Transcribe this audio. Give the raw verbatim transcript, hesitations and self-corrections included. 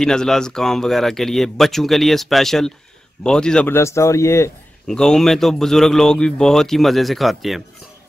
नज़ला ज़ुकाम वगैरह के लिए, बच्चों के लिए स्पेशल बहुत ही ज़बरदस्त है। और ये गाँव में तो बुज़ुर्ग लोग भी बहुत ही मज़े से खाते हैं।